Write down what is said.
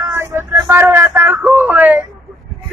Ay, nuestro hermano era tan joven.